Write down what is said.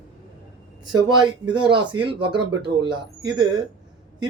செவ்வாய் மிதுன ராசியில் வக்ரம் பெற்று உள்ளார். இது.